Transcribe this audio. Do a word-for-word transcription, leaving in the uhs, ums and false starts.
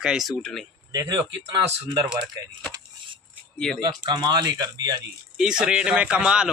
है इस सूट ने। देख रहे हो कितना सुंदर वर्क है जी, ये देख, मतलब कमाल ही कर दिया जी। अक्षरा इस रेट में कमाल।